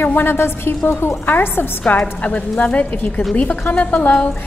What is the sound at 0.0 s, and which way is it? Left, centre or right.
A woman's voice, left.